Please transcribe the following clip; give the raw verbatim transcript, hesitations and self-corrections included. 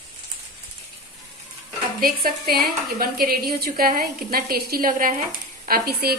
आप देख सकते हैं ये बन के रेडी हो चुका है, कितना टेस्टी लग रहा है। आप इसे।